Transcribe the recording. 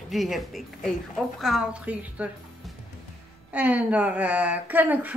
Die heb ik even opgehaald gisteren. En daar kan ik